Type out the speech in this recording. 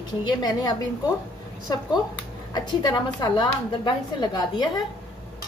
ये मैंने अब इनको सबको अच्छी तरह मसाला अंदर बाहर से लगा दिया है।